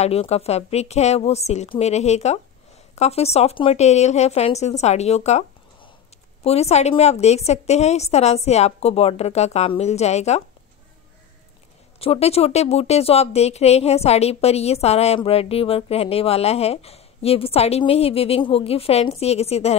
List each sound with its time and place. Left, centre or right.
0.0 s speech: left
12.0 s speech: left